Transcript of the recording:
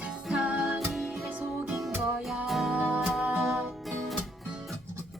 세상이 날 속인 거야.